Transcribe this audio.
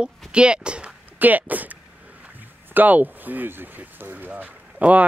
Get. Get. Go. She usually kicks pretty hard. Well,